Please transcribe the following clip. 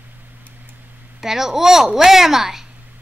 Battle. Whoa, where am I?